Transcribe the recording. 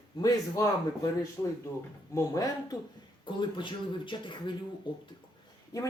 Ми з вами перейшли до моменту, коли почали вивчати хвильову оптику. І мені